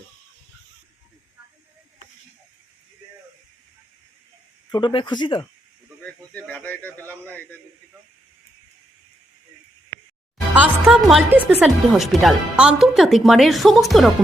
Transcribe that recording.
টোটো পেয়ে খুশি তো? টোটো পেয়ে খুশি, ব্যাটারিটা পেলাম না, এটা দুঃখিত। আস্থা multi speciality hospital, আন্তর্জাতিক মানের সমস্ত রকম।